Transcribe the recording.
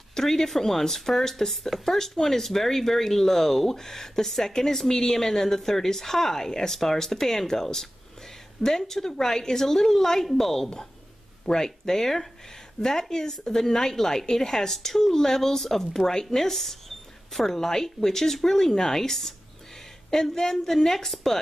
Three different ones. First, the first one is very, very low. The second is medium, and then the third is high as far as the fan goes. Then to the right is a little light bulb right there. That is the night light. It has two levels of brightness for light, which is really nice. And then the next button.